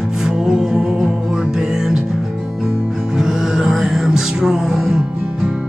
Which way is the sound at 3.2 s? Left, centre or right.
Centre.